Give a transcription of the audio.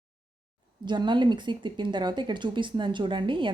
జొన్నల్ని మిక్సీకి తిప్పిన తర్వాత ఇక్కడ చూపిస్తున్నాను చూడండి.